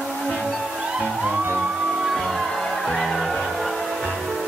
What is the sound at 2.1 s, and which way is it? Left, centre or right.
Music, centre.